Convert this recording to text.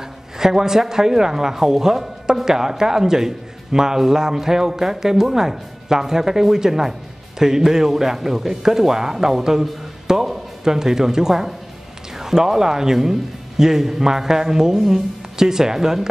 Khang quan sát thấy rằng là hầu hết tất cả các anh chị mà làm theo các cái bước này, làm theo các cái quy trình này thì đều đạt được cái kết quả đầu tư tốt trên thị trường chứng khoán. Đó là những gì mà Khang muốn chia sẻ đến.